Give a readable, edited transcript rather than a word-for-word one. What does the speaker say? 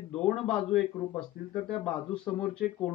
दोन बाजू एकरूप असतील तर त्या बाजू समोरचे कोन.